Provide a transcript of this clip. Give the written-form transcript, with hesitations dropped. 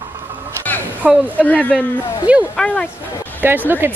Hole 11. You are like... Guys, look, it's